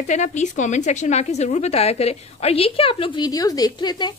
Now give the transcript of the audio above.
है ना, please comment section में आके जरूर बताया करें। और ये क्या आप लोग वीडियोस देख लेते हैं?